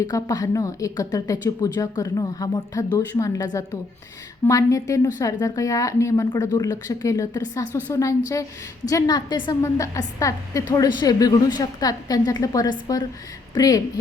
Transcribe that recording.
पाहणं, एकत्र त्याची पूजा करणं हा मोठा दोष मानला जातो. मान्यतेनुसार जर का या नियमांकडे दुर्लक्ष केलं तर सासू सुनांचे जे नातेसंबंध असतात ते थोडेसे बिघडू शकतात. त्यांच्यातलं परस्पर प्रेम.